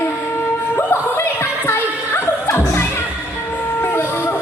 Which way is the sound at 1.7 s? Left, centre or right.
Left.